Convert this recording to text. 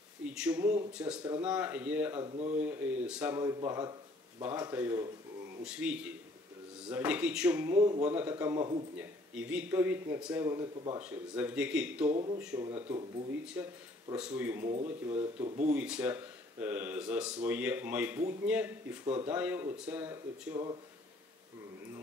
І чому ця страна є одною самою багатою у світі? Завдяки чому вона така могутня? І відповідь на це вони побачили. Завдяки тому, що вона турбується про свою молодь, вона турбується за своє майбутнє і вкладає у цього, ну,